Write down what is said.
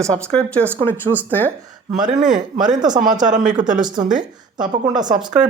Subscribe చేసుకుని చూస్తే మరింత సమాచారం మీకు తెలుస్తుంది. తప్పకుండా సబ్స్క్రైబ్.